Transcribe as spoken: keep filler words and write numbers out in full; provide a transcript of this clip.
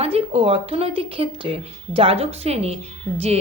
সামাজিক ও অর্থনৈতিক ক্ষেত্রে যাজক শ্রেণী যে।